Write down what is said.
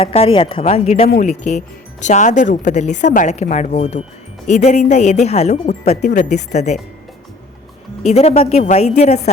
ತರಕಾರಿ ಅಥವಾ ಗಿಡಮೂಲಿಕೆ ಚಾದ ರೂಪದಲ್ಲಿ ಸಹ ಬಳಕೆ ಮಾಡಬಹುದು. ಇದರಿಂದ ಎದೆಹಾಲು ಉತ್ಪತ್ತಿ ವೃದ್ಧಿಸ್ತದೆ. ಇದರ ಬಗ್ಗೆ ವೈದ್ಯರ.